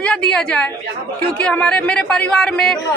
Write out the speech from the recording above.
दिया जाए, क्योंकि मेरे परिवार में।